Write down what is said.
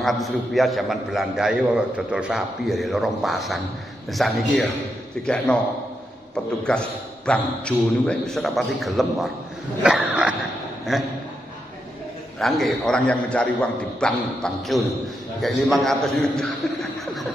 500 rupiah zaman Belanda ya dodol sapi ya lorong pasang. Saniki ya dikekno petugas Bank Jo niku wis ora pati gelem wah. Eh? Lah nggih, orang yang mencari uang di bank, Bank Jo kayak 500 itu.